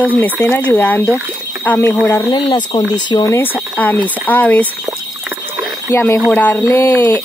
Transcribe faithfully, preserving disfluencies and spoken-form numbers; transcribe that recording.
Me estén ayudando a mejorarle las condiciones a mis aves y a mejorarle.